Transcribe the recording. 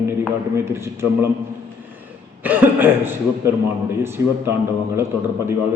நெறி காட்டுமே. திருச்சிற்றம்பலம். சிவபெருமானுடைய சிவத்தாண்டவங்களை தொடர் பதிவாக.